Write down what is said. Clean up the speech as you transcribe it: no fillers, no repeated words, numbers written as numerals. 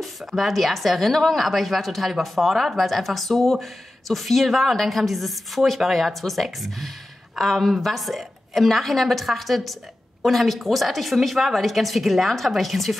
War die erste Erinnerung, aber ich war total überfordert, weil es einfach so, so viel war. Und dann kam dieses furchtbare Jahr 2006, was im Nachhinein betrachtet unheimlich großartig für mich war, weil ich ganz viel gelernt habe, weil ich ganz viel